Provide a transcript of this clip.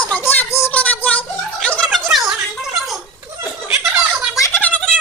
ही आजी, इकडे एक आजी आहे आणि इकडे पणजीबाई आहे.